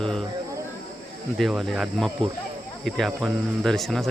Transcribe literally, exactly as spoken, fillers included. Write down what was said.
देवालय आदमापूर इथे आपण दर्शनासाठी.